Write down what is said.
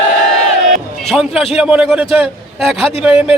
সন্ত্রাসীরা মনে করেছে এক হাদি ভাই।